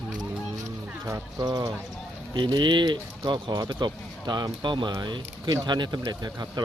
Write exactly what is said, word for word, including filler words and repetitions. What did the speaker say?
อืมครับก็ปีนี้ก็ขอประสบตามเป้าหมายขึ้นชั้นให้สำเร็จนะครับ